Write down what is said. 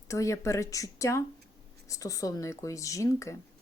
Твоє передчуття стосовно якоїсь жінки.